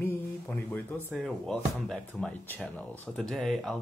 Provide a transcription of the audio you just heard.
Me, Ponyboy Tose, welcome back to my channel. So today I'll